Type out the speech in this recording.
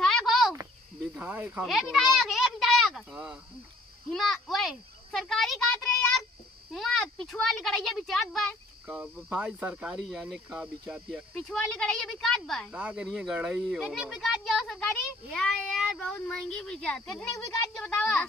विधायक हो? विधायक हम। ए विधायक, ए विधायक। हाँ। हिमा, ओए, सरकारी कहत रहे यार, हुआँ पिछुआ वाली गड़ैया बिचात बा। का भाई, सरकारी जाने का बिचाती है? पिछुआ वाली गड़ैया बिकात बा। का करिए गड़ई हो? कितने बिकात जाओ सरकारी? यार, बहुत महंगी बिचात है। कितने बिकात जाओ बतावा?